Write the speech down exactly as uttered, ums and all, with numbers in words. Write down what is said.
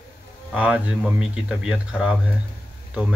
आज मम्मी की तबीयत ख़राब है तो।